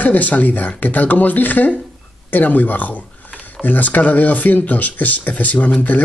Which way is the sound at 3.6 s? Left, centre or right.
Left.